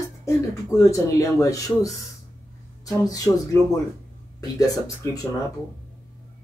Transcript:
Enda tu kwa hiyo channel yangu ya Shows, Chams Shows Global, piga subscription hapo.